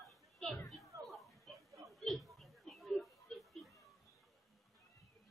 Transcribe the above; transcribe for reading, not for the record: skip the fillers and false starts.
54, 53, 52, 50.